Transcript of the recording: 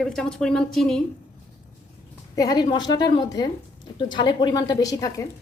Table চামচ পরিমাণ চিনি। তেহারির মশলাটার মধ্যে একটু ঝালের পরিমাণটা বেশি থাকে।